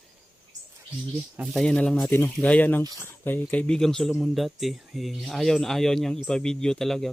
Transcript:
Sige, antayin na lang natin, no. Gaya ng kay kaibigang Solomon dati, eh, ayaw na ayaw niyang ipa-video talaga.